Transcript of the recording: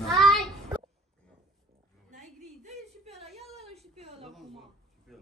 N-ai grijă, dă-i și pe ăla, ia-l ăla și pe ăla acum.